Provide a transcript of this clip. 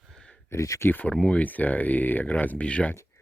Річки формуються і якраз біжать.